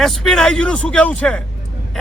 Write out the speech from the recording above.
SP આઈજીનું શું કેવું છે?